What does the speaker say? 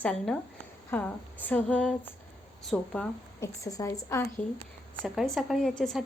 चालणं हा सहज सोपा एक्सरसाइज आहे. सकाळी सकाळी याच्यासाठी.